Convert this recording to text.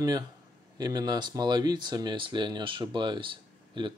Именно с малавийцами, если я не ошибаюсь, или